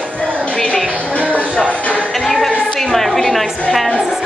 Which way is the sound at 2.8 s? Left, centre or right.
Centre.